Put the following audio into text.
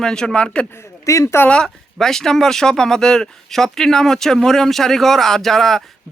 Mansion market, তিনতলা, 22 নম্বর shop. আমাদের শপটির নাম হচ্ছে মরিয়ম শাড়িঘর। আর যারা